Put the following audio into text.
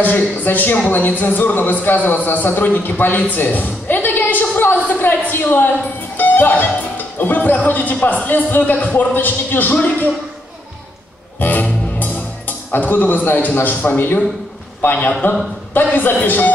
Скажи, зачем было нецензурно высказываться о сотруднике полиции? Это я еще фразу сократила. Так, вы проходите по следствию как форточники-жулики. Откуда вы знаете нашу фамилию? Понятно. Так и запишем.